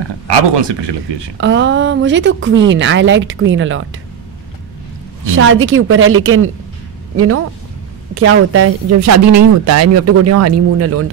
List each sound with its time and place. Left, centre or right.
0.3 s speech: right
1.4 s a woman's voice: right
5.2 s a woman's voice: right
8.1 s a woman's voice: right